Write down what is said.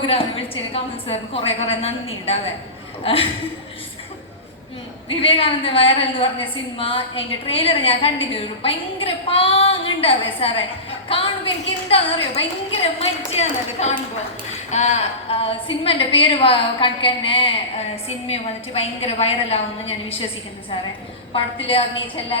പ്രോഗ്രാമിന് വിളിച്ചതിന് കമൽ സാറിന് കുറേ കുറേ നന്ദി ഉണ്ടാവേ. വിവേകാനന്ദ വൈറൽ എന്ന് പറഞ്ഞ സിനിമ എന്റെ ട്രെയിലർ ഞാൻ കണ്ടിരുന്നു. ഭയങ്കര പാങ്ങുണ്ടാവേ സാറേ. കാണുമ്പോൾ എനിക്ക് എന്താണെന്നറിയോ, ഭയങ്കര മജ്ജയാണത് കാണുമ്പോൾ. സിനിമന്റെ പേര് കണക്കന്നെ സിനിമ വന്നിട്ട് ഭയങ്കര വൈറലാവുമെന്ന് ഞാൻ വിശ്വസിക്കുന്നു സാറേ. പടത്തിൽ അഭിനയിച്ച എല്ലാ